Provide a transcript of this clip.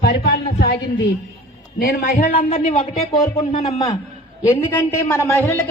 పరిపాలన సాగింది. నేను మహిళలందరినీ ఒకటే కోరుకుంటున్నానమ్మా, ఎందుకంటే మన మహిళలకు.